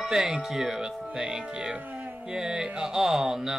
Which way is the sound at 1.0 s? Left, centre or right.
Centre.